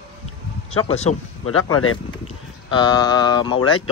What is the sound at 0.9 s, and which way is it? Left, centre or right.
Speech, centre.